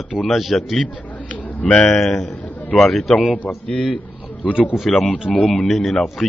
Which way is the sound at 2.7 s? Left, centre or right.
Left.